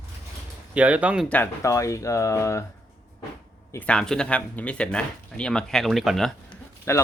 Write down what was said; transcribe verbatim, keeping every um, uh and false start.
เดี๋ยวจะต้องจัดต่ออีกเอ่ออีกสามชุดนะครับ ยังไม่เสร็จนะ อันนี้เอามาแค่ลงนี้ก่อนเนอะ